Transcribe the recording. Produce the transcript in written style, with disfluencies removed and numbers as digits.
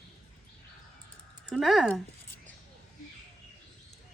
শোনা।